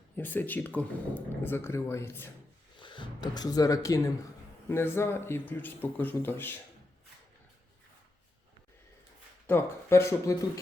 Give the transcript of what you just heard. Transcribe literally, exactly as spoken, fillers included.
І все чітко закривається. Так що зараз кинемо низа і включусь, покажу далі. Так, першу плиту.